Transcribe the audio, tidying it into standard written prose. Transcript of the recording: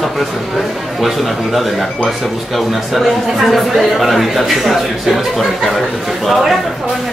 Presente o es una figura de la cual se busca una sana distancia para evitar ciertas fricciones por el carácter que pueda tener.